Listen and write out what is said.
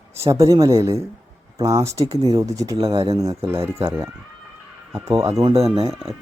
ശബരിമലയിൽ പ്ലാസ്റ്റിക് നിരോധിച്ചിട്ടുള്ള കാര്യം നിങ്ങൾക്ക് എല്ലാവർക്കും അറിയാം. അപ്പോൾ അതുകൊണ്ട് തന്നെ